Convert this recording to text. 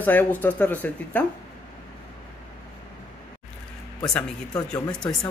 Les haya gustado esta recetita. Pues amiguitos, yo me estoy